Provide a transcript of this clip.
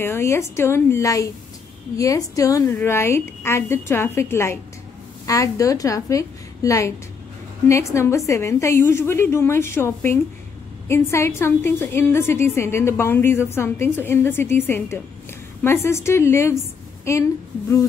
Yes, turn light. Yes, turn right at the traffic light. At the traffic light. Next, number 7. I usually do my shopping inside something, so in the city center, in the boundaries of something, so in the city center. My sister lives in Bruges.